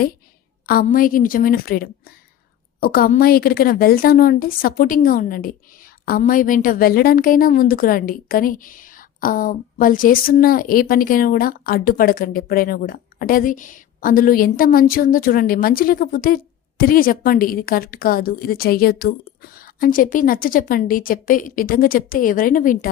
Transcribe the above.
ఆ అమ్మాయికి నిజమైన ఫ్రీడమ్. ఒక అమ్మాయి ఎక్కడికైనా వెళ్తాను అంటే సపోర్టింగ్గా ఉండండి. ఆ అమ్మాయి వెంట వెళ్ళడానికైనా ముందుకు రండి. కానీ వాళ్ళు చేస్తున్న ఏ పనికైనా కూడా అడ్డుపడకండి ఎప్పుడైనా కూడా. అంటే అది అందులో ఎంత మంచి ఉందో చూడండి. మంచి లేకపోతే తిరిగి చెప్పండి, ఇది కరెక్ట్ కాదు, ఇది చెయ్యొద్దు అని చెప్పి నచ్చ చెప్పండి. చెప్పే విధంగా చెప్తే ఎవరైనా వింటారు.